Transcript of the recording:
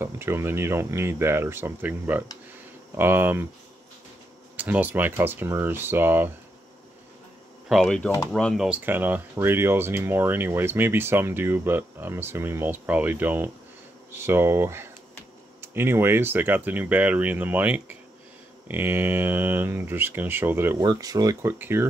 Something to them, then you don't need that or something. But most of my customers probably don't run those kind of radios anymore anyways. Maybe some do, but I'm assuming most probably don't. So anyways, they got the new battery in the mic, and just going to show that it works really quick here.